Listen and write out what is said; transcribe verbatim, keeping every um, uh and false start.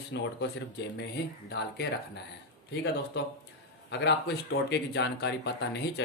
इस नोट को सिर्फ जेब में ही डाल के रखना है। ठीक है दोस्तों, अगर आपको इस टोटके की जानकारी पता नहीं चली।